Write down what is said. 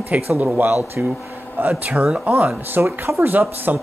Takes a little while to turn on. So it covers up something.